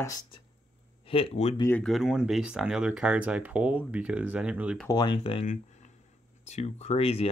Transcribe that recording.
Last hit would be a good one based on the other cards I pulled, because I didn't really pull anything too crazy.